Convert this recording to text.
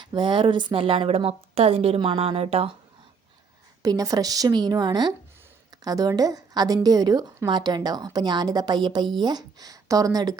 വേറൊരു സ്മെല്ലാണ് ഇവിടെ മൊത്തം, അതിന്റെ ഒരു മണമാണ് കേട്ടോ. പിന്നെ ഫ്രഷ് മീനുമാണ്, അതുകൊണ്ട് അതിന്റെ ഒരു മാറ്റം ഉണ്ടാവും. അപ്പോൾ ഞാനിതാ പയ്യെ പയ്യെ തുറന്നെടുക്കുക.